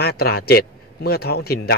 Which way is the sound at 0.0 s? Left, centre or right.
Left.